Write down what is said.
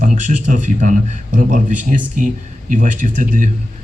Pan Krzysztof i pan Robert Wiśniewski i właśnie wtedy